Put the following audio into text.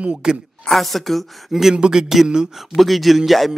Moo gën à ce que ngeen bëgg a génn, bëgg a jël njaay mi.